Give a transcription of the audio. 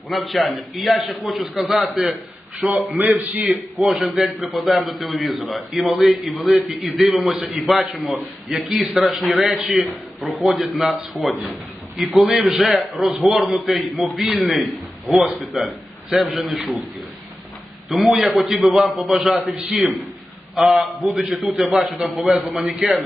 В навчаннях. І я ще хочу сказати, що ми всі кожен день припадаємо до телевізора, і малий, і великий, і дивимося, і бачимо, які страшні речі проходять на Сході. І коли вже розгорнутий мобільний госпіталь, це вже не шутки. Тому я хотів би вам побажати всім, а будучи тут, я бачу, там повезло манікен.